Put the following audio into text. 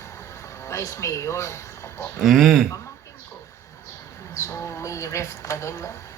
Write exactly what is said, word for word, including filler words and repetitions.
Vice Mayor. Opo. Mm. Pamangkin ko. So, may rift ba doon, ma'am?